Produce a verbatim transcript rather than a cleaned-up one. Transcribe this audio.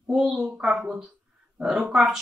Полу, как вот рукавчик.